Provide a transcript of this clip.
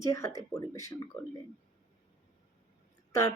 হাতে পরিবেশন করলেন। তার।